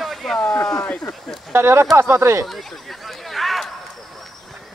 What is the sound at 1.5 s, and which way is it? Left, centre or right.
Speech, right.